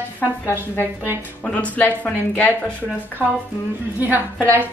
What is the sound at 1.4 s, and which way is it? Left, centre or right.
A woman's voice, centre.